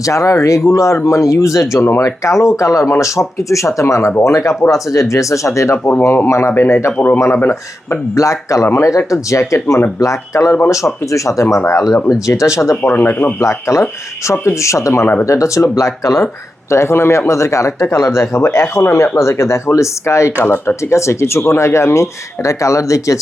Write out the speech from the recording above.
যারা রেগুলার মানে ইউজের জন্য, মানে কালো কালার মানে সব কিছুর সাথে মানাবে। অনেক কাপড় আছে যে ড্রেসের সাথে এটা পরবো মানাবে না, এটা পরবো মানাবে না, but black colour মানে এটা একটা জ্যাকেট, মানে ব্ল্যাক কালার মানে সব কিছুর সাথে মানায়। আর আপনি যেটার সাথে পরেন না কেন ব্ল্যাক কালার সব কিছুর সাথে মানাবে। তো এটা ছিল ব্ল্যাক কালার। তো এখন আমি আপনাদেরকে আরেকটা কালার দেখাবো। এখন আমি আপনাদেরকে দেখাবো স্কাই কালারটা, ঠিক আছে? কিছুক্ষণ আগে আমি এটা কালার দেখিয়েছি।